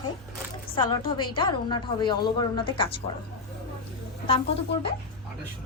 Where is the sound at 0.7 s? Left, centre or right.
Centre.